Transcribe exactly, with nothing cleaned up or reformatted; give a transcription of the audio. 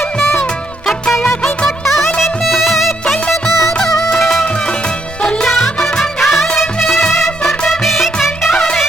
என்ன, கட்டழகை தொட்டால் என்ன, செல்ல மாமா. சொல்லாமல் வந்தால் என்ன, சொர்க்கமே கண்டால்.